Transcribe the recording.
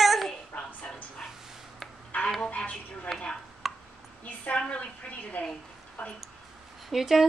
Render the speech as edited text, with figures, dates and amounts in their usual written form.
From 7 to 9. I will patch you through right now. You sound really pretty today. Okay. You 这样。